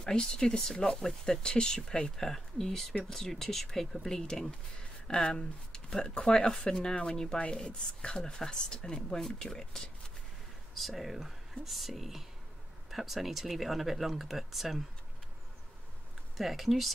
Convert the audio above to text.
I used to do this a lot with the tissue paper. You used to be able to do tissue paper bleeding, but quite often now when you buy it, it's colourfast and it won't do it. So let's see, perhaps I need to leave it on a bit longer, but there, can you see?